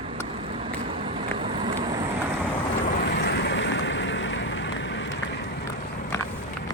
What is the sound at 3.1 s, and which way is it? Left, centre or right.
Boat, left.